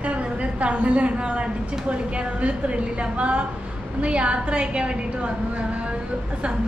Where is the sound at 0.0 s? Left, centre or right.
Right.